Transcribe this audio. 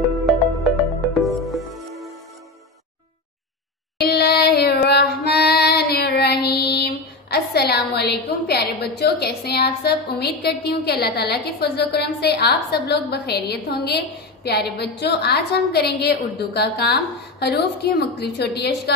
बिस्मिल्लाहिर्रहमानिर्रहीम। अस्सलामुअलैकुम प्यारे बच्चों, कैसे हैं आप सब? उम्मीद करती हूँ कि अल्लाह ताला के फज़ल करम से आप सब लोग बखैरियत होंगे। प्यारे बच्चों, आज हम करेंगे उर्दू का काम, हरूफ की मुख्तलिफ छोटी अशकार।